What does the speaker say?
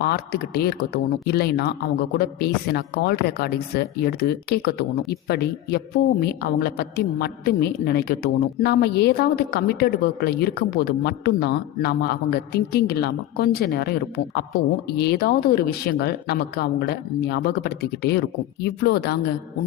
பார்த்துக்கிட்டே இருக்க தோணும். இல்லைன்னா அவங்க கூட பேசின கால் ரெக்கார்டிங்ஸை எடுத்து கேட்க தோணும். இப்படி எப்பவுமே அவங்கள பற்றி மட்டுமே நினைக்க தோணும். நாம ஏதாவது கமிட்டட் ஒர்க்கில் இருக்கும்போது மட்டும்தான் நாம அவங்க திங்கிங் இல்லாமல் கொஞ்ச நேரம் இருப்போம். அப்போவும் ஏதாவது ஒரு விஷயங்கள் நமக்கு அவங்கள ஞாபகப்படுத்திக்கிட்டே இருக்கும். இவ்வளோதாங்க.